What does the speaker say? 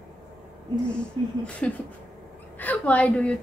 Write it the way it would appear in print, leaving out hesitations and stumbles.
Why do you